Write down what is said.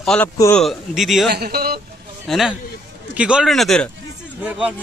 अलपको दिदी हो हैन कि गर्लफ्रेन्ड हो तेरो?